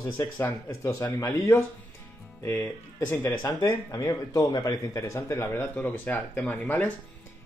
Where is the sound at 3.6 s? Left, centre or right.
Left.